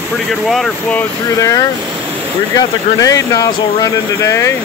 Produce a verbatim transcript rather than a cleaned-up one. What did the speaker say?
Pretty good water flow through there. We've got the grenade nozzle running today.